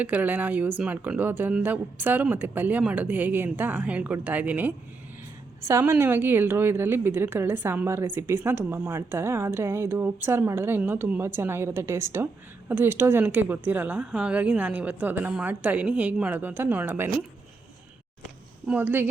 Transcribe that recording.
ಕರಳೆನ use ಮಾಡಿಕೊಂಡು ಅದರಿಂದ ಉಪ್ಸಾರು ಮತ್ತು ಪಲ್ಯ ಮಾಡೋದು ಹೇಗೆ ಅಂತ ಹೇಳ್ಕೊಡ್ತಾ ಇದ್ದೀನಿ. ಸಾಮಾನ್ಯವಾಗಿ ಎಲ್ಲರೂ ಇದರಲ್ಲಿ ಬಿದಿರು ಕರಳೆ ಸಾಂಬಾರು ರೆಸಿಪೀಸ್ನ ತುಂಬ ಮಾಡ್ತಾರೆ. ಆದರೆ ಇದು ಉಪ್ಸಾರು ಮಾಡಿದ್ರೆ ಇನ್ನೂ ತುಂಬ ಚೆನ್ನಾಗಿರುತ್ತೆ ಟೇಸ್ಟು. ಅದು ಎಷ್ಟೋ ಜನಕ್ಕೆ ಗೊತ್ತಿರಲ್ಲ. ಹಾಗಾಗಿ ನಾನಿವತ್ತು ಅದನ್ನು ಮಾಡ್ತಾಯಿದ್ದೀನಿ. ಹೇಗೆ ಮಾಡೋದು ಅಂತ ನೋಡೋಣ ಬನ್ನಿ. ಮೊದಲಿಗೆ.